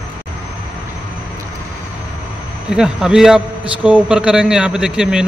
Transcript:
ठीक है, अभी आप इसको ऊपर करेंगे, यहाँ पे देखिए मेनू।